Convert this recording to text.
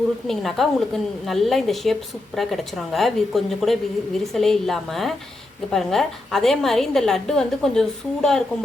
உருட்டுனீங்கனாக்கா உங்களுக்கு நல்லா இந்த ஷேப் சூப்பராக கிடச்சிருங்க. கொஞ்சம் கூட விரிசலே இல்லாமல். இங்கே பாருங்கள். அதே மாதிரி இந்த லட்டு வந்து கொஞ்சம் சூடாக இருக்கும்.